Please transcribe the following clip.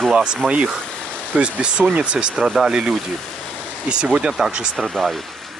Глаз моих. То есть бессонницей страдали люди. И сегодня также страдают.